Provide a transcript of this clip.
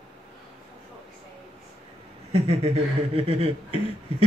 For fuck's sakes.